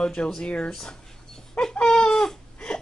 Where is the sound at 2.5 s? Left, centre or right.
Centre.